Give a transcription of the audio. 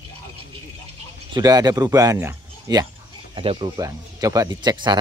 Sudah ada perubahan ya? Iya, ada perubahan. Coba dicek.